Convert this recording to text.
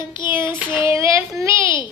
You see with me.